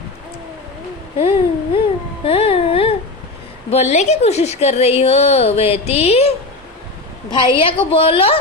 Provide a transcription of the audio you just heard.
बोलने की कोशिश कर रही हो बेटी, भैया को बोलो।